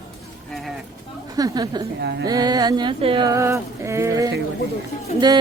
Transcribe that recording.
네, 안녕하세요. 네. 네.